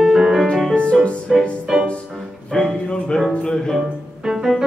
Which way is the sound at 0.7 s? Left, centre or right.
Left.